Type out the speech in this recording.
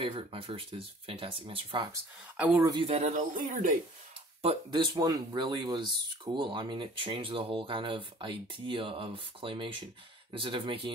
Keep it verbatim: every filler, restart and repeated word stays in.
Favorite. My first is Fantastic Mister Fox. I will review that at a later date. But this one really was cool. I mean, it changed the whole kind of idea of claymation. Instead of making